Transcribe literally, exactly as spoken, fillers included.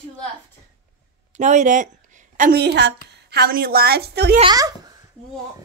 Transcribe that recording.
Two left. No, you didn't. And we have, how many lives do we have? One.